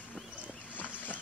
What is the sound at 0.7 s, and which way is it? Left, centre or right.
Vehicle, left.